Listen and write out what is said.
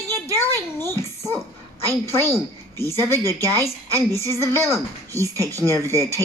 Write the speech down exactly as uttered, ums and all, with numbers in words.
Are you doing, Meeks? Oh, I'm playing. These are the good guys, and this is the villain. He's taking over their